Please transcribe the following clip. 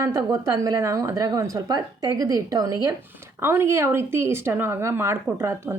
ಅಂತ ಗೊತ್ತಾದಮೇಲೆ ನಾವು ಅದ್ರಾಗ ಒಂದು ಸ್ವಲ್ಪ ತೆಗೆದಿಟ್ಟು ಅವನಿಗೆ ಯಾವ ರೀತಿ ಇಷ್ಟನೋ ಆಗ ಮಾಡಿಕೊಟ್ರಾತು.